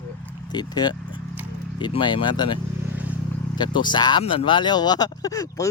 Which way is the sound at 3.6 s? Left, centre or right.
Centre.